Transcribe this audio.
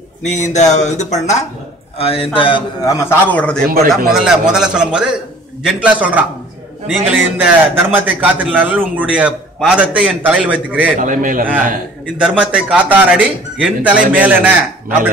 நீ இந்த இது பண்ணா இந்த ஆமா சாபம் விடுறது எப்படின்னா முதல்ல சொல்லும் போது ஜென்டிலா சொல்றான், நீங்கள் இந்த தர்மத்தை காத்திருந்தால் உங்களுடைய பாதத்தை என் தலையில் வைத்துக்கிறேன், இந்த தர்மத்தை காத்தாரடி என் தலை மேலென.